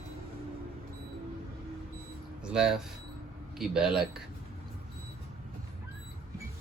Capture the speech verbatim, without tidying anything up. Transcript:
Zlew, kibelek.